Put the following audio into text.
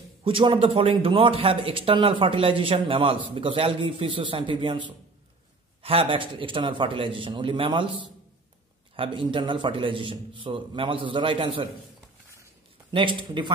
Which one of the following do not have external fertilization? Mammals, because algae, fishes, amphibians have external fertilization. Only mammals have internal fertilization. So mammals is the right answer. Next, define.